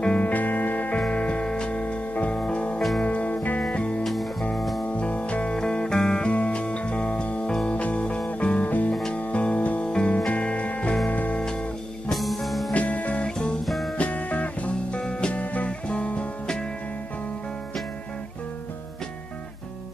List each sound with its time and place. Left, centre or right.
0.0 s music: centre
0.3 s music: left
0.9 s music: centre
4.0 s music: centre
4.8 s music: left
11.3 s music: centre
12.1 s music: centre
12.7 s music: left
13.7 s music: centre
13.9 s music: left